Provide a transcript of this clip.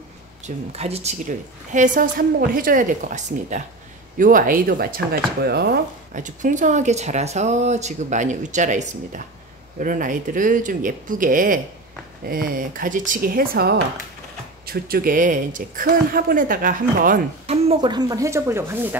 좀 가지치기를 해서 삽목을 해줘야 될 것 같습니다. 요 아이도 마찬가지고요. 아주 풍성하게 자라서 지금 많이 웃자라 있습니다. 이런 아이들을 좀 예쁘게 가지치기 해서 저쪽에 이제 큰 화분에다가 한번 삽목을 한번 해줘 보려고 합니다.